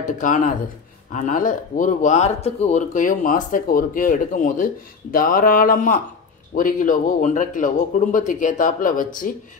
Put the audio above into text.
காணாது. அதனால் ஒரு வாரத்துக்கு ஒருக்கையோ மாதத்துக்கு ஒருக்கையோ எடுக்கும் போது தாராளமாக 1 கிலோவோ 1.5 கிலோவோ குடும்பத்துக்கு ஏற்றாப்புல வச்சு.